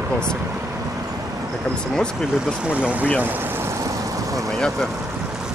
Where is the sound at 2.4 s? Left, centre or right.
Centre.